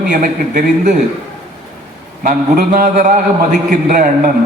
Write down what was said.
எனக்கு தெரிந்து நான் குருநாதராக மதிக்கின்ற அண்ணன்.